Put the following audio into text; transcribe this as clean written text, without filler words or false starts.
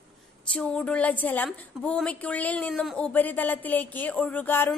ചൂടുള്ള ജലം ഭൂമിക്കുള്ളിൽ നിന്നും ഉപരിതലത്തിലേക്ക് ഒഴുകാറുണ്ട്.